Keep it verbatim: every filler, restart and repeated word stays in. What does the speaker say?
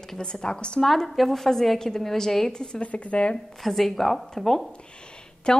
Que você tá acostumado. Eu vou fazer aqui do meu jeito e se você quiser fazer igual, tá bom? Então,